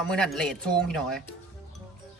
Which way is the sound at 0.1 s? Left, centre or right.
Centre.